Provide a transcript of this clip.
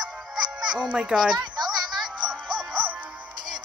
Oh my god.